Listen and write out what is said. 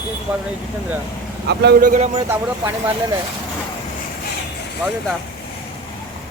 जितेंद्र आपला व्हिडिओ गेल्यामुळे ताबडतोब पाणी मारलेलं आहे. पाहू शकता.